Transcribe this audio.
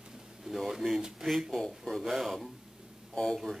You know, it means people for them over